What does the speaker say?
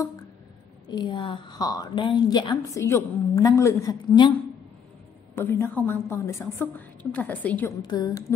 Thì họ đang giảm sử dụng năng lượng hạt nhân bởi vì nó không an toàn để sản xuất. Chúng ta sẽ sử dụng từ.